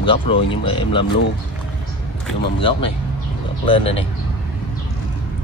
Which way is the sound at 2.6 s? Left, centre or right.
Centre.